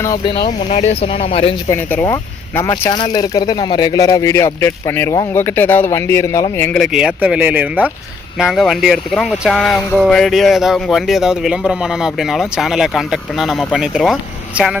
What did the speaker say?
அப்படின்னாலும் முன்னாடியே சொன்னால் நம்ம அரேஞ்ச் பண்ணி தருவோம். நம்ம சேனலில் இருக்கிறது நம்ம ரெகுலராக வீடியோ அப்டேட் பண்ணிடுவோம். உங்கள்கிட்ட ஏதாவது வண்டி இருந்தாலும் எங்களுக்கு ஏற்ற விலையில் இருந்தால் நாங்கள் வண்டி எடுத்துக்கிறோம். உங்கள் வீடியோ ஏதாவது, உங்கள் வண்டி ஏதாவது விளம்பரம் பண்ணணும் அப்படின்னாலும் சேனலை கான்டாக்ட் பண்ணால் நம்ம பண்ணி தருவோம். சேனல்.